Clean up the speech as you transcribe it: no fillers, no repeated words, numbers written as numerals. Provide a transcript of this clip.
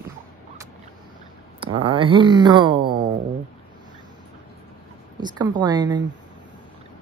I know. He's complaining.